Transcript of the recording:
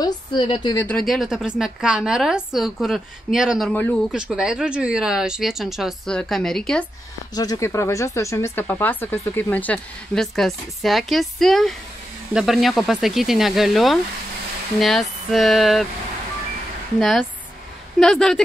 Vietoj veidrodėlių, ta prasme, kameras, kur nėra normalių ūkiškų veidrodžių, yra šviečiančios kamerikės. Žodžiu, kai pravažiuosiu, aš jums viską papasakosiu, kaip man čia viskas sekėsi. Dabar nieko pasakyti negaliu, nes dar tik.